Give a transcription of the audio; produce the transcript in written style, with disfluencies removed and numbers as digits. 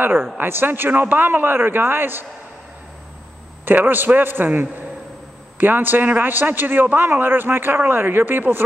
Letter. I sent you an Obama letter, guys. Taylor Swift and Beyonce and I sent you the Obama letter as my cover letter. Your people threw